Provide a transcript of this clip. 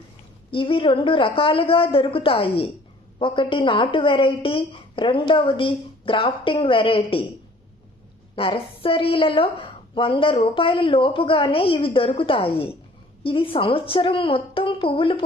ఇవి రెండు రకాలుగా దొరుకుతాయి. ఒకటి నాటు వెరైటీ, రెండవది గ్రాఫ్టింగ్ వెరైటీ. నర్సరీలలో 100 రూపాయల లోపుగానే ఇవి దొరుకుతాయి. ఇది సంవత్సరం మొత్తం పువ్వులు.